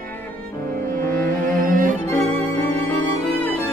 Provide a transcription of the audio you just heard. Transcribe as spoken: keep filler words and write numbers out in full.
(no speech)